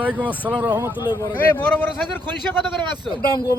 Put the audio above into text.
ওয়ালাইকুম আসসালাম রহমতুল্লাহ। এই বড় বড় সাইজের খলসা কত করে পাচ্ছ? দাম কম।